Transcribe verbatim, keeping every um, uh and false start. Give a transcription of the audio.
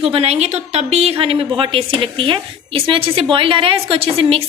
को बनाएंगे तो तब भी ये खाने में बहुत टेस्टी लगती है। इसमें अच्छे से बॉइल्ड आ रहा है, इसको अच्छे से मिक्स।